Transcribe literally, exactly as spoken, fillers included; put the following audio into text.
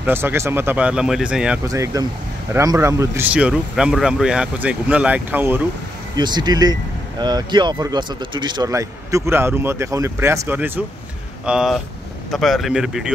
र सकेसम्म तपाईँहरूलाई मैले चाहिँ यहाँको चाहिँ एकदम राम्रो राम्रो दृश्यहरू, राम्रो राम्रो यहाँको चाहिँ घुम्न लायक ठाउँहरू, यो सिटीले के अफर गर्छ त टुरिस्टहरूलाई, त्यो कुराहरू म देखाउने प्रयास गर्नेछु। तपाईँहरूले मेरो भिडियो।